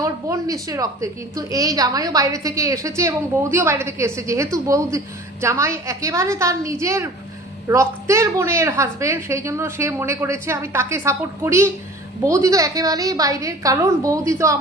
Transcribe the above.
ওর বোন নিশ্চয়ই রক্তের, কিন্তু এই জামাইও বাইরে থেকে এসেছে এবং বৌদিও বাইরে থেকে এসেছে। যেহেতু বৌদি জামাই একেবারে তার নিজের রক্তের বোনের হাজবেন্ড, সেই জন্য সে মনে করেছে আমি তাকে সাপোর্ট করি, বৌদি তো একেবারেই বাইরের, কারণ বৌদি তো।